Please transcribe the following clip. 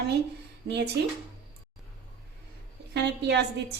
আমি নিয়েছি। এখানে পেঁয়াজ দিচ্ছি।